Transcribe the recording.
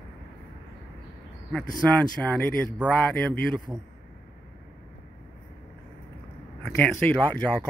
Let the sunshine, it is bright and beautiful. I can't see Lockjaw.